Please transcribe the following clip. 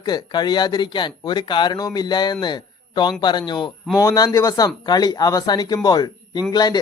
കഴിയാതിരിക്കാൻ ഒരു കാരണവുമില്ല എന്ന് ടോങ് പറഞ്ഞു. മൂന്നാം ദിവസം കളി അവസാനിക്കുമ്പോൾ ഇംഗ്ലണ്ട്